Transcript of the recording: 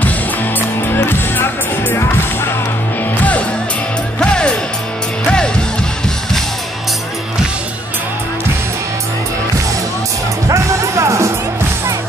Hey! Hey!